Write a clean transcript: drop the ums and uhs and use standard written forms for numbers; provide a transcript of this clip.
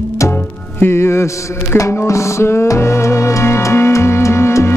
Y es que no sé vivir.